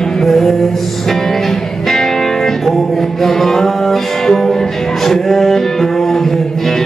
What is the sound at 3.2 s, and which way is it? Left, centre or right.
Mantra, centre.